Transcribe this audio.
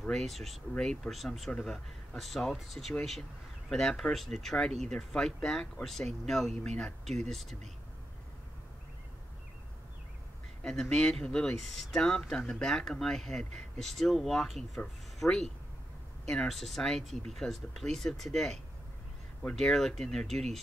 Race or rape or some sort of a assault situation, for that person to try to either fight back or say, no, you may not do this to me. And the man who literally stomped on the back of my head is still walking for free in our society because the police of today were derelict in their duties.